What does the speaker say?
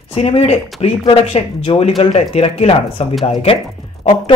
സിനിമയുടെ pre production ജോലികളുടെ തിരക്കിലാണ് സംവിധായകൻ.